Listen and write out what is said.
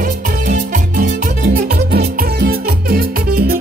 (no speech)